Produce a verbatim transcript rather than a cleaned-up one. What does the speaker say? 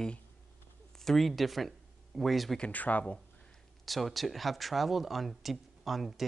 Three different ways we can travel. So to have traveled on deep on.